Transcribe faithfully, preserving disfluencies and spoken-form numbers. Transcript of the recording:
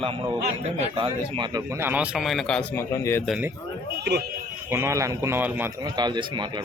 అమ్ముడు పోకుంటే మీరు కాల్ చేసి మాట్లాడుకోండి. అనవసరమైన కాల్స్ మాత్రం చేయొద్దండి. కొన్న వాళ్ళు అనుకున్న వాళ్ళు మాత్రమే కాల్ చేసి మాట్లాడుకోండి.